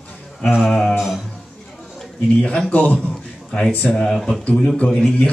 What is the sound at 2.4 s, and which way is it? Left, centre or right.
A man's voice, left.